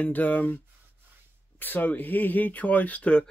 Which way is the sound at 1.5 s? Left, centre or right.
Left.